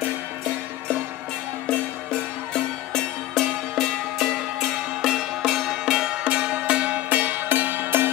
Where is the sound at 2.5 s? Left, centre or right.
Centre.